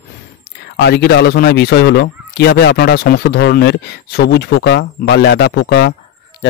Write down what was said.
আজকের আলোচনার বিষয় হলো কীভাবে আপনারা সমস্ত ধরনের সবুজ পোকা বা লেদা পোকা,